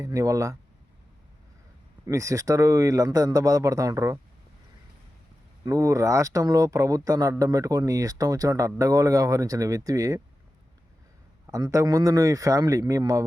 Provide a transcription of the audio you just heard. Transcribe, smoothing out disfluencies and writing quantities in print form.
నీ వల్ల. మీ సిస్టరు వీళ్ళంతా ఎంత బాధపడుతూ ఉంటారు. నువ్వు రాష్ట్రంలో ప్రభుత్వాన్ని అడ్డం పెట్టుకొని నీ ఇష్టం వచ్చినట్టు అడ్డగోలుగా వ్యవహరించిన వ్యక్తివి. అంతకుముందు నువ్వు ఫ్యామిలీ మీ.